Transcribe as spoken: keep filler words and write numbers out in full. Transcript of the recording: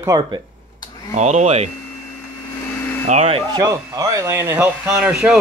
Carpet. All the way. All right, show. All right, Landon, help Connor show.